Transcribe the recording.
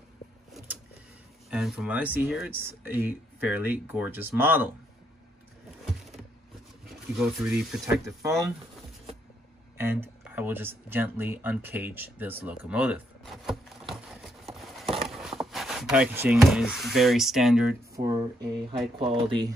And from what I see here, it's a fairly gorgeous model. You go through the protective foam, and I will just gently uncage this locomotive. The packaging is very standard for a high quality